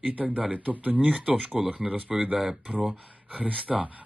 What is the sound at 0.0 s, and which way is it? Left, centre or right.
Speech, right.